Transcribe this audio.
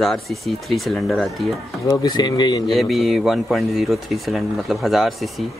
1000 CC 3 cylinder आती है, वो भी सेम यही इंजन, ये भी 1.03 सिलेंडर, मतलब 1000 सीसी।